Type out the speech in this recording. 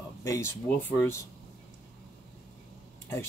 Bass woofers.